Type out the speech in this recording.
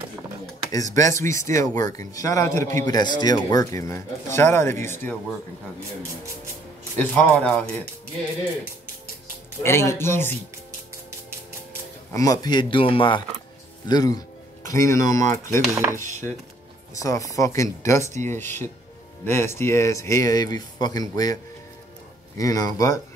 It's best we still working. Shout out to the people that still working, man. Shout out if you still working, cause it's hard out here. Yeah, it is. It ain't easy. I'm up here doing my little cleaning on my clippers and shit. It's all fucking dusty and shit. Nasty ass hair every fucking where. You know, but.